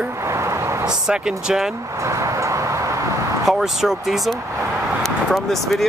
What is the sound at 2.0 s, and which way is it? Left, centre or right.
Vehicle, right.